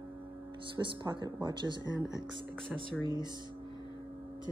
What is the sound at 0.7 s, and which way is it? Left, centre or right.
Speech, centre.